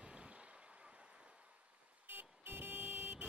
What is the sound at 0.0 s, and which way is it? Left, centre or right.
Vehicle, right.